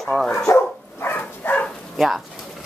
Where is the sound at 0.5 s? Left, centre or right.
Left.